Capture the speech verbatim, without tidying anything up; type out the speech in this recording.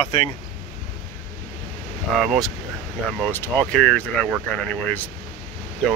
Nothing. Uh, most, not most, all carriers that I work on anyways, don't.